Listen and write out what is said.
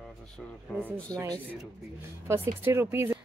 This is nice. 60 rupees. For 60 rupees.